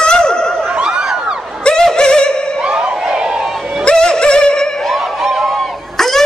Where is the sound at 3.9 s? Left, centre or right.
Left.